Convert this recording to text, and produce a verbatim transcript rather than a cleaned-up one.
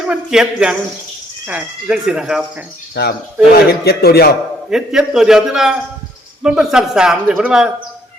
มันเจ็ดอย่าง ค่ะ จังสินะครับ ครับแต่ว่าเห็นเจ็ดตัวเดียว เห็นเจ็ดตัวเดียวที่ว่า มันเป็นสัตว์สามเดี๋ยวผมว่า